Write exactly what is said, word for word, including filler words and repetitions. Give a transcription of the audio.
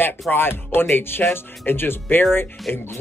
That pride on their chest and just bear it and